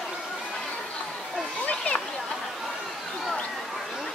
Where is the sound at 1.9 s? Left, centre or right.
Left.